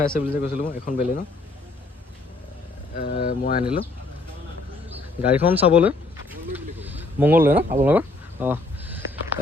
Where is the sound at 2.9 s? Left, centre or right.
Left.